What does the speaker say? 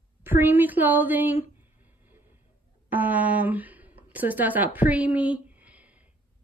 Preemie clothing. So it starts out preemie.